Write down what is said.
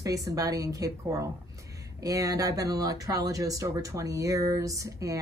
Face and Body in Cape Coral. And I've been an electrologist over 20 years.